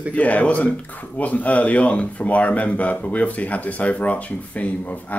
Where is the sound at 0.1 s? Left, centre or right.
Left.